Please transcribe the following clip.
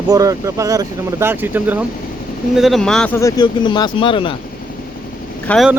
বড় একটা পাকার সিস্টেম, মানে দাগ সিস্টেম যেরকম, কিন্তু একটা মাছ আছে, কেউ কিন্তু মাছ মারে না, খায়ও না।